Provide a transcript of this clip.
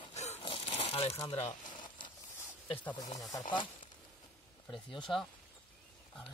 Alejandra, esta pequeña carpa, preciosa. A ver.